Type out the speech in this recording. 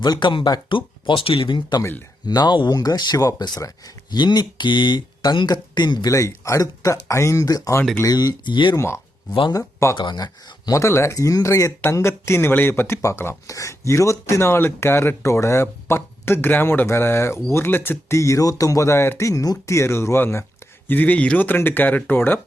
Welcome back to Positive Living Tamil. நான் உங்கள் சிவா பேசுகிறேன். இன்னைக்கு தங்கத்தின் விலை அடுத்த 5 ஆண்டுகளில் ஏறுமா? வாங்க பார்க்கலாங்க. முதல்ல இன்றைய தங்கத்தின் விலையை பற்றி பார்க்கலாம். 24 கேரட்டோட 10 கிராமோட விலை 1,29,160 ரூபாங்க. இதுவே 22 கேரட்டோட